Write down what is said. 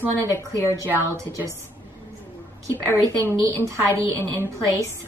Wanted a clear gel to just keep everything neat and tidy and in place.